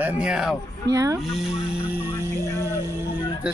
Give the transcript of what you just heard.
Miau. Miau.